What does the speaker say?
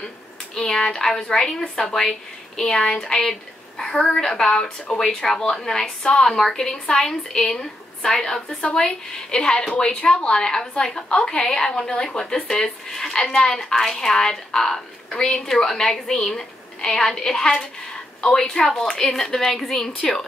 And I was riding the subway and I had heard about Away Travel, and then I saw marketing signs inside of the subway. It had Away Travel on it. I was like, okay, I wonder like what this is. And then I had reading through a magazine and it had Away Travel in the magazine too.